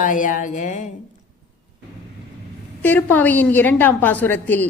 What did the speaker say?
திருப்பாவையின் இரண்டாம் பாசுரத்தில்.